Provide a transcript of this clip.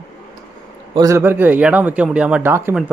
ஒரு சில பேருக்கு இடம் விற்க முடியாமல் டாக்குமெண்ட்.